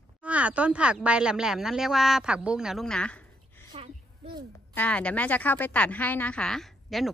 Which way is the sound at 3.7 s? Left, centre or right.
Right.